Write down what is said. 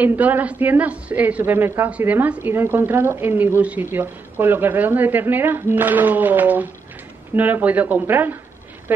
En todas las tiendas, supermercados y demás, y no he encontrado en ningún sitio. Con lo que el redondo de ternera no lo he podido comprar. Pero